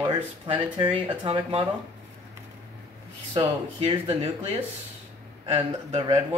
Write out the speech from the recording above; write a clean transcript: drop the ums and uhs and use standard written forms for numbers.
Bohr's planetary atomic model. So here's the nucleus, and the red